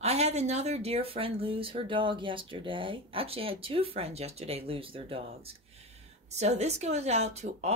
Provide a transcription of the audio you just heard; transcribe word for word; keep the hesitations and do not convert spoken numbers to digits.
I had another dear friend lose her dog yesterday. Actually, I had two friends yesterday lose their dogs. So this goes out to all.